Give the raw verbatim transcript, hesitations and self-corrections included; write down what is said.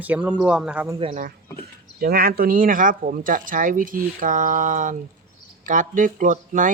เข็มรวมๆนะครับเพื่อนๆนะ เดี๋ยวงานตัวนี้นะครับ ผมจะใช้วิธีการ กัดด้วยกรดไน